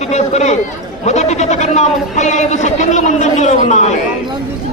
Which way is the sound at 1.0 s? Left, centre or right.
Left.